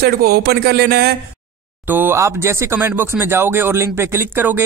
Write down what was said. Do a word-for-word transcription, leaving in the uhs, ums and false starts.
Website को open कर लेना है। तो आप जैसे कमेंट बॉक्स में जाओगे और लिंक पे क्लिक करोगे।